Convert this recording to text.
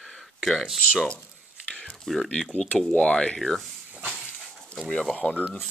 Okay, so we are equal to y here, and we have 100.